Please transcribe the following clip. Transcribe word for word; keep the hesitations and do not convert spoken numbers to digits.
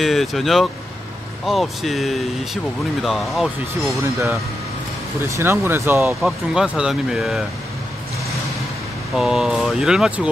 저녁 아홉 시 이십오 분입니다. 아홉 시 이십오 분인데 우리 신안군에서 박중관 사장님이 어, 일을 마치고.